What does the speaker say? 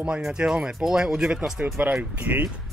Pomaly na tehelné pole, o 19. otvárajú gate.